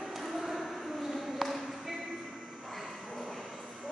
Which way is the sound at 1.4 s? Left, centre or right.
Centre.